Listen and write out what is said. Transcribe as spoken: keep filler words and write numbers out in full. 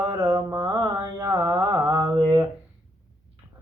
આવે.